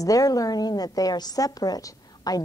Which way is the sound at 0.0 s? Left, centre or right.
Left.